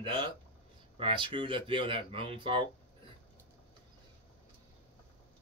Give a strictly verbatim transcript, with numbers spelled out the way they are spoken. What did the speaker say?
Up where I screwed up the video, and that was my own fault.